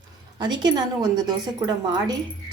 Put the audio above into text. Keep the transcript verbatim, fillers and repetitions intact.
ಅದಕ್ಕೆ ನಾನು ಒಂದು ದೋಸೆ ಕೂಡ ಮಾಡಿ.